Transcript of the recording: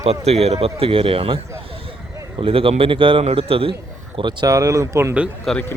10 കേരയാണ്. അപ്പോൾ ഇത് കമ്പനിക്കാരാണ് എടുത്തത്. കുറച്ച് ആളുകൾ ഇപ്പോൾ ഉണ്ട് കറിക്ക്.